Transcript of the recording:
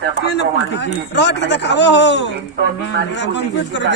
ରହ ଟିକେ ଦେଖାବ ହୋ। ପୁରା କନଫ୍ୟୁଜ କରି।